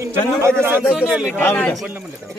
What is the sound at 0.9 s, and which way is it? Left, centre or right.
Speech, centre.